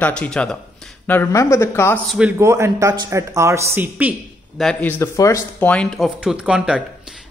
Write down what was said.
Touch each other. Now remember, the casts will go and touch at RCP. That is the first point of tooth contact.